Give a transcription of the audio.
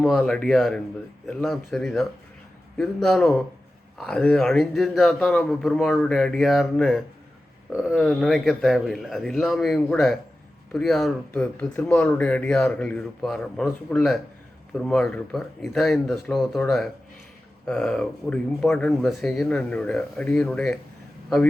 திருமால் அடியார் என்பது எல்லாம் சரிதான். இருந்தாலும் அது அணிஞ்சிருந்தால் தான் நம்ம பெருமாளுடைய அடியார்னு நினைக்க தேவையில்லை. அது இல்லாமையும் கூட பெரியார் திருமாலுடைய அடியார்கள் இருப்பார், மனசுக்குள்ளே பெருமாள் இருப்பார். இதுதான் இந்த ஸ்லோகத்தோட ஒரு இம்பார்ட்டன்ட் மெசேஜ்னு என்னுடைய அடியனுடைய.